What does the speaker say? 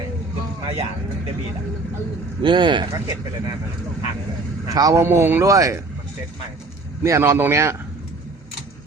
มาอย่างมันเดบีดอ่ะ นี่ แต่ก็เข็ดไปเลยนะมันพังเลย ชาวประมงด้วย มันเซ็ตใหม่หมด เนี่ยนอนตรงเนี้ย